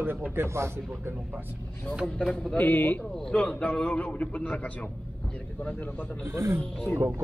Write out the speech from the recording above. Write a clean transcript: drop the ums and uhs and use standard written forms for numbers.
De por qué pasa y por qué no pasa. ¿No conectar la computadora? No, yo pongo una canción. ¿Quieres que conecte los cuatro mejor? Sí.